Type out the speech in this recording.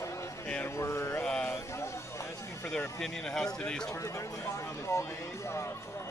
And we're asking for their opinion of how today's tournament went, how they played.